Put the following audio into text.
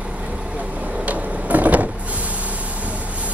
(no speech)